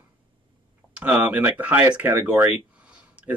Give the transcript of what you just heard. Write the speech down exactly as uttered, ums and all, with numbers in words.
Um, in like the highest category is